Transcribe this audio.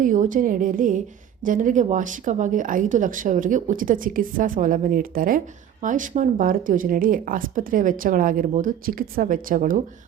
ಯೋಜನೆ ಅಡಿಯಲ್ಲಿ ಜನರಿಗೆ ವಾರ್ಷಿಕವಾಗಿ 5 ಲಕ್ಷವರೆಗೆ ಉಚಿತ ಚಿಕಿತ್ಸಾ ಸೌಲಭ್ಯ ನೀಡ್ತಾರೆ. ಆಯುಷ್ಮಾನ್ ಭಾರತ್ ಯೋಜನೆಯಡಿ ಆಸ್ಪತ್ರೆಯ ವೆಚ್ಚಗಳಾಗಿರ್ಬೋದು, ಚಿಕಿತ್ಸಾ ವೆಚ್ಚಗಳು.